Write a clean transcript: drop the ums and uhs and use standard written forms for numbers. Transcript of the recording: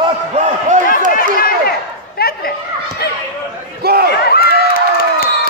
Tako, bravo, Ajde, Petre! Gol!